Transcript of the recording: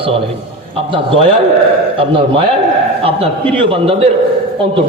সালেহিন। আপনার দয়ায়, আপনার মায়ায়, আপনার প্রিয় বান্দাদের অন্তর্ভুক্ত।